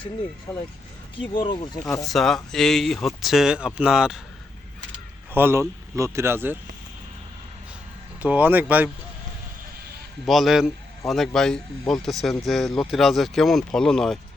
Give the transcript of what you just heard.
কি বড় করছে। আচ্ছা, এই হচ্ছে আপনার ফলন লতিরাজের। তো অনেক ভাই বলেন, অনেক ভাই বলতেছেন যে লতিরাজের কেমন ফলন হয়।